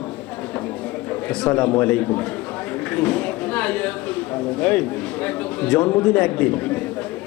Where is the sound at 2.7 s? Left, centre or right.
Left.